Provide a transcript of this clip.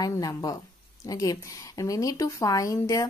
Number. Okay, and we need to find